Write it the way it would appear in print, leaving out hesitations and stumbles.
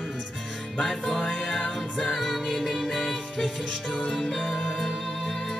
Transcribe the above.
Bei Feuer und Sang in den nächtlichen Stunden.